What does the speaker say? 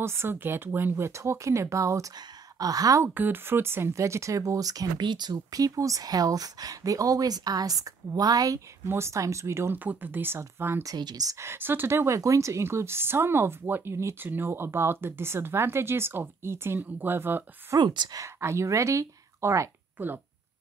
Also get when we're talking about how good fruits and vegetables can be to people's health, they always ask why most times we don't put the disadvantages. So today we're going to include some of what you need to know about the disadvantages of eating guava fruit. Are you ready? All right, pull up.